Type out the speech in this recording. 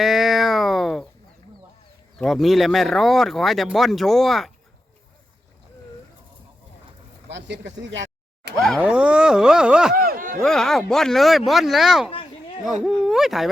ว รอบนี้แหละไม่รอด ขอให้แต่บอนโชว์อะ วันเสร็จก็ซื้อยา เออ เอาบอนเลย บอนแล้ว โอ้ย ถ่าย